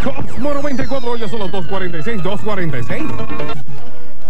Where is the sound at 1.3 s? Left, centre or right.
Centre.